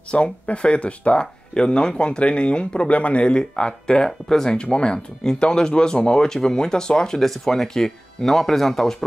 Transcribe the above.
são perfeitas, tá? Eu não encontrei nenhum problema nele até o presente momento. Então, das duas, uma: ou eu tive muita sorte desse fone aqui não apresentar os